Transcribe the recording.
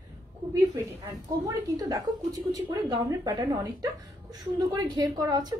খুবই pretty. And কোমরে কিন্তু দেখো কুচি কুচি করে গাউনের প্যাটার্ন অনেকটা খুব সুন্দর করে ঘের করা আছে।